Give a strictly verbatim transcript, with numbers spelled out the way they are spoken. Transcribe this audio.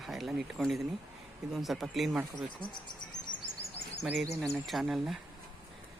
ಎಲ್ಲ ಇಟ್ಕೊಂಡಿದ್ದೀನಿ. ಇದೊಂದು ಸ್ವಲ್ಪ ಕ್ಲೀನ್ ಮಾಡ್ಕೋಬೇಕು. ಮರೆಯದೆ ನನ್ನ ಚಾನಲ್ನ.